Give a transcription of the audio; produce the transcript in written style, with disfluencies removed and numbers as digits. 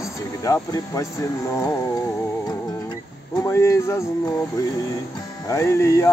Всегда припасено у моей зазнобы, а Илья.